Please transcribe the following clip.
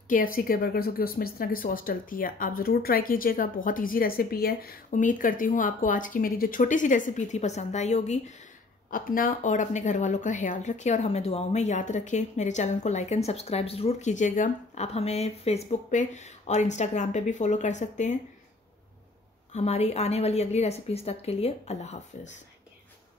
KFC के burgers हो गए, उसमें जिस तरह की सॉस डलती है। आप ज़रूर ट्राई कीजिएगा, बहुत ईजी रेसिपी है। उम्मीद करती हूँ आपको आज की मेरी जो छोटी सी रेसिपी थी पसंद आई होगी। अपना और अपने घर वालों का ख्याल रखें और हमें दुआओं में याद रखें। मेरे चैनल को like and subscribe ज़रूर कीजिएगा। आप हमें फेसबुक पे और इंस्टाग्राम पे भी फॉलो कर सकते हैं। हमारी आने वाली अगली रेसिपीज़ तक के लिए अल्लाह हाफिज़।